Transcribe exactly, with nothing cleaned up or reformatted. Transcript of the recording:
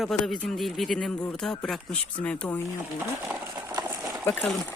Araba da bizim değil, birinin burada bırakmış, bizim evde oynuyor burada. Bakalım.